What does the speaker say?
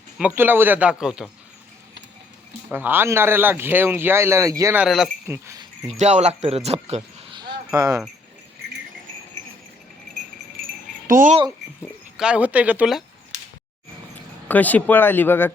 मग तुला उद्या दाखवतो. आणणाऱ्याला घेऊन यायला येणाऱ्याला द्यावं लागतं रे झपक. हां, तू काय होतंय का तुला? कशी पळाली बघा.